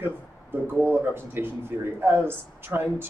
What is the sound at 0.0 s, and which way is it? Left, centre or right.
Speech, right.